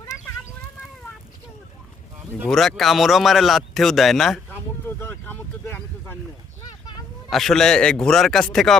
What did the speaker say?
ঘোড়া কামড়ও মারে, লাথেও দেয় না। আসলে এই ঘোড়ার কাছ থেকেও।